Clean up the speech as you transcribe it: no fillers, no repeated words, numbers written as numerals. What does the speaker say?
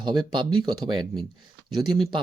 হবে পাবলিক অথবা অ্যাডমিন। যদি আমি